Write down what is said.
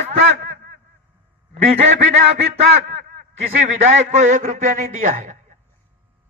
तक बीजेपी ने अभी तक किसी विधायक को 1 रुपया नहीं दिया है।